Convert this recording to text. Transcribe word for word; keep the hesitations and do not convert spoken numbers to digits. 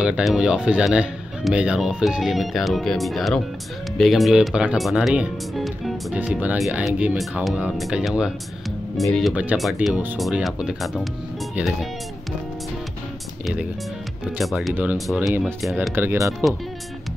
का टाइम, मुझे ऑफिस जाना है, मैं जा रहा हूँ ऑफिस, इसलिए मैं तैयार होकर अभी जा रहा हूँ। बेगम जो है पराठा बना रही हैं, वो जैसी बना के आएंगी मैं खाऊंगा और निकल जाऊंगा। मेरी जो बच्चा पार्टी है वो सो रही है, आपको दिखाता हूँ। ये देखें, ये देखें, बच्चा पार्टी दोनों सो रही है, मस्तियाँ कर करके रात को।